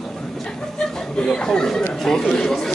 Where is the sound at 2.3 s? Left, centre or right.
Centre.